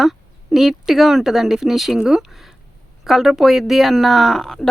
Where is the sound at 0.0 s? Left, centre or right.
Centre.